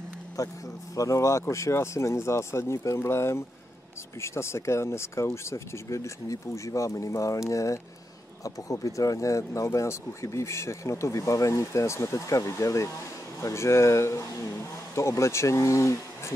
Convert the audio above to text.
Tak flanelová košile asi není zásadní problém, spíš ta sekera dneska už se v těžbě dříví používá minimálně a pochopitelně na obrázku chybí všechno to vybavení, které jsme teďka viděli. Takže to oblečení.